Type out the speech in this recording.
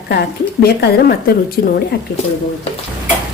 ಹಾಕಿ ಬೇಕಾದರೆ ಮತ್ತೆ ರುಚಿ ನೋಡಿ ಹಾಕಿಕೊಳ್ಬಹುದು.